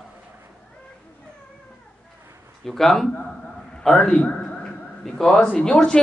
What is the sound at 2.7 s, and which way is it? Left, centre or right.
Speech, centre.